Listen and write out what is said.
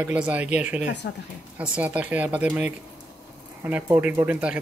এগুলো যায় গিয়ে আসলে। কাঁচরা থাকে। কাঁচরা থাকে, আর বাদে মানে অনেক প্রোটিন প্রোটিন থাকে।